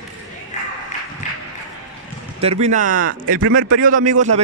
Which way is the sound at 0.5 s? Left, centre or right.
Left.